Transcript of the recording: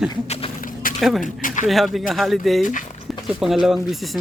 We're having a holiday. So pangalawang beses.